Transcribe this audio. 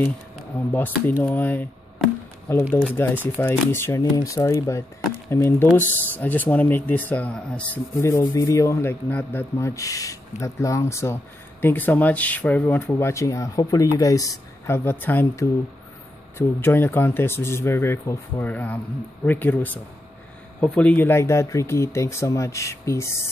Boss Pinoy, all of those guys. If I miss your name, sorry, but I mean those, I just want to make this a little video, like not that much, that long. So thank you so much for everyone for watching. Hopefully you guys have a time to join the contest, which is very, very cool for Ricky Russo. Hopefully you like that, Ricky. Thanks so much. Peace.